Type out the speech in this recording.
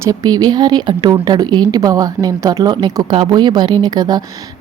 చెప్పి విహారీ అంటూ ఉంటాడు. ఏంటి బావా, నేను త్వరలో నీకు కాబోయే భార్యనే కదా,